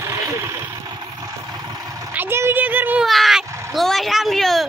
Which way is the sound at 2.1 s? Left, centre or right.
Right.